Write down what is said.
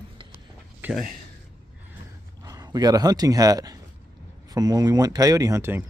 Okay. We got a hunting hat from when we went coyote hunting.